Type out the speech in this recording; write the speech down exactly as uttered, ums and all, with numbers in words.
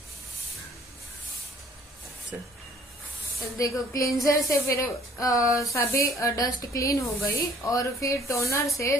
देखो क्लींजर से फिर आ, सभी डस्ट क्लीन हो गई और फिर टोनर से।